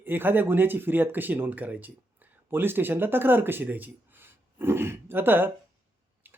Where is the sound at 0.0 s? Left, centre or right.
Right.